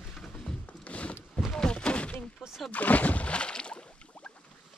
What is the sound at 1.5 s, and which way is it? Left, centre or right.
Thunk, left.